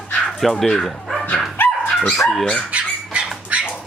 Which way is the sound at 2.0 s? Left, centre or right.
Centre.